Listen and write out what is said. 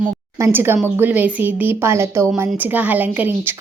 మంచిగా ముగ్గులు వేసి దీపాలతో మంచిగా అలంకరించు.